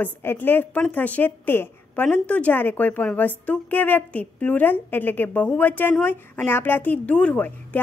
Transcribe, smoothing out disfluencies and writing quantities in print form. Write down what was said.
એટલે પણ થશે તે. પરંતુ જ્યારે કોઈ પણ વસ્તુ કે વ્યક્તિ પ્લુરલ એટલે કે બહુવચન હોય અને આપણાથી દૂર હોય.